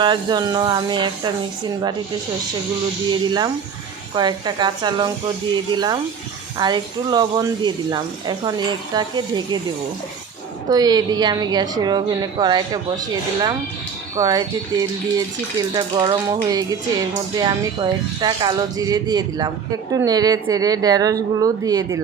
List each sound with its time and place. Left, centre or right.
0.0 s speech: centre
3.2 s speech: centre
10.7 s speech: centre
14.2 s speech: centre